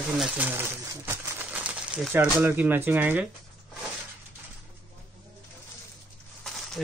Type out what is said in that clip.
की मैचिंग है देखो इसमें, ये 4 कलर की मैचिंग आएंगे।